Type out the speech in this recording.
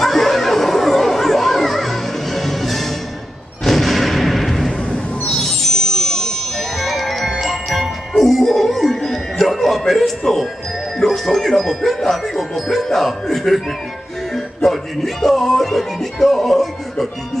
¡Uy! ¡Ya no apesto! No soy una mofeta, digo mofeta. Gallinitas, gallinitas, gallinitas.